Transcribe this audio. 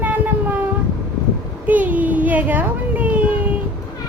నాన్నమ్మ, తీయగా ఉంది.